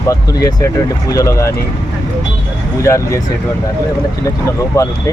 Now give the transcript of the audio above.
భక్తులు చేసేటువంటి పూజలో కానీ పూజారులు చేసేటువంటి దాంట్లో ఏమైనా చిన్న చిన్న లోపాలు ఉంటే.